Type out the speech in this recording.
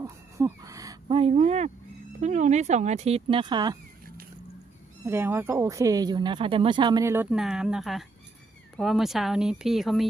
ไวมากเพิ่งลงได้2 อาทิตย์นะคะ แสดงว่าก็โอเคอยู่นะคะแต่เมื่อเช้าไม่ได้รดน้ำนะคะ เพราะว่าเมื่อเช้านี้พี่เขาไม่